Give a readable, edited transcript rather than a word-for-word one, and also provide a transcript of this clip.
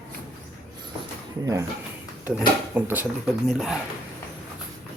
Yan. Ito na, punta sa likod nila.